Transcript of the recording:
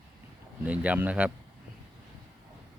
เน้นย้ำนะครับ